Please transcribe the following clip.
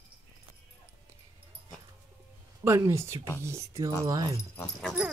But Mr. Piggy's still alive.